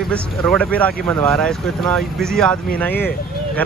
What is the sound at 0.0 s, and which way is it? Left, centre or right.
A man's voice, centre.